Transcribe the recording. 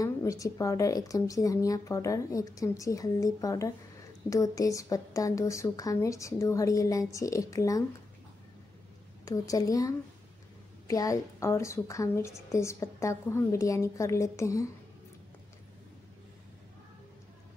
मिर्ची पाउडर, 1 चमची धनिया पाउडर, 1 चमची हल्दी पाउडर, 2 तेज पत्ता, 2 सूखा मिर्च, 2 हरी इलायची, 1 लौंग। तो चलिए हम प्याज और सूखा मिर्च तेज़ पत्ता को हम बिरयानी कर लेते हैं।